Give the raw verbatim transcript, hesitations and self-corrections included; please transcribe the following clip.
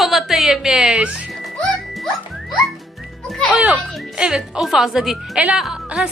Çikolata yemiş. Bu, bu, bu, bu O yok. Yemiş. Evet, o fazla değil. Ela ha,